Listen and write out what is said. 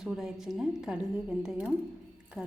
சூடாயிடுச்சுங்க. கடுகு, வெந்தயம்,